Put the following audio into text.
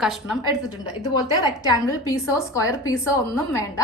കഷ്ണം എടുത്തിട്ടുണ്ട്. ഇതുപോലത്തെ rectangle piezo square piezo ഒന്നും വേണ്ട.